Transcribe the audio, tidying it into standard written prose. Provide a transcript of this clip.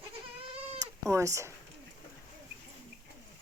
Ось.